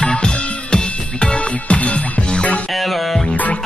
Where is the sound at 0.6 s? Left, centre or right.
Left.